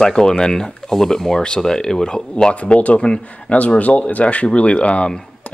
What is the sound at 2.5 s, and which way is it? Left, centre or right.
Speech, left.